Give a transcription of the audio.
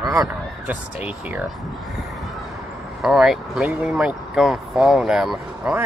I don't know. Just stay here. Alright, maybe we might go and follow them.